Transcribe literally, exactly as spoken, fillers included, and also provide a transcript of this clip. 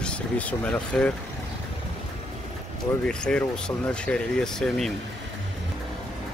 سيرفيسهم على خير وبخير. وصلنا لشارع الياسمين.